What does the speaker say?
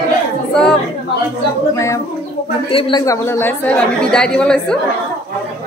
চব মানে গোটেইবিলাক যাবলৈ ওলাইছে, আমি বিদায় দিব লৈছোঁ।